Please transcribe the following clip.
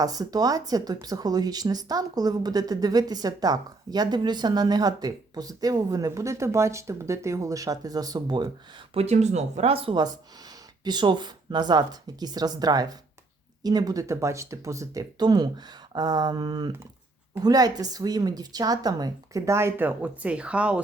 Ситуація, той психологічний стан, коли ви будете дивитися так, я дивлюся на негатив, позитиву ви не будете бачити, будете його лишати за собою. Потім знов, раз у вас пішов назад якийсь роздрайв, і не будете бачити позитив. Тому гуляйте зі своїми дівчатами, кидайте оцей хаос.